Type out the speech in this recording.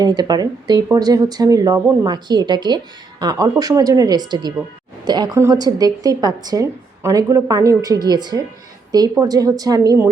নিতে পারেন। তো এই পর্যায়ে হচ্ছে আমি লবণ মাখিয়ে এটাকে অল্প সময়ের জন্য রেস্টে দিব। তো এখন হচ্ছে দেখতেই পাচ্ছেন অনেকগুলো পানি উঠে গিয়েছে। তো এই পর্যায়ে হচ্ছে আমি।